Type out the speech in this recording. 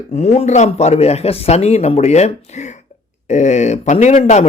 மூன்றாம் பார்வையாக சனி நம்முடைய 12ஆம்.